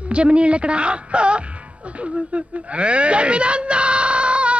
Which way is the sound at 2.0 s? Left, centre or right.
Right.